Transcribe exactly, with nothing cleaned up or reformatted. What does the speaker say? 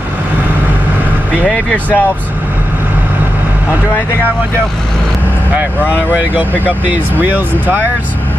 Behave yourselves. Don't do anything I won't do. All right, we're on our way to go pick up these wheels and tires.